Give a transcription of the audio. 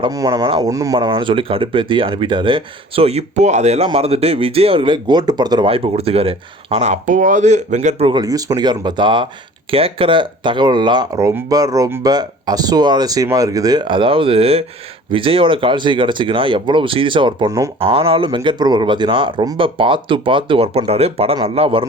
படமும் பண்ண வேணாம், ஒன்றும் பண்ண வேணாம்னு சொல்லி கடுப்பேற்றி அனுப்பிட்டாரு. ஸோ இப்போது அதையெல்லாம் மறந்துட்டு விஜய் அவர்களே கோட்டு படத்தோட வாய்ப்பு கொடுத்துக்காரு. ஆனால் அப்போவாவது வெங்கட் பிரபுகள் யூஸ் பண்ணிக்காருன்னு பார்த்தா கேட்குற தகவல்லாம் ரொம்ப ரொம்ப அசுவாரஸ்யமாக இருக்குது. அதாவது விஜயோட கால்சி கிடச்சிக்கினா எவ்வளவு சீரியஸாக ஒர்க் பண்ணும். ஆனாலும் வெங்கட் பிரபு அவர்கள் பார்த்தீங்கன்னா ரொம்ப பார்த்து பார்த்து ஒர்க் பண்ணுறாரு. படம் நல்லா வரணும்.